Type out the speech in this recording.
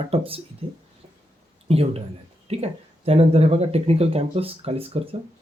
Startups इथे येऊन राहिले आहेत. ठीक आहे. त्यानंतर हे बघा, टेक्निकल कॅम्पस कालिस्करचं.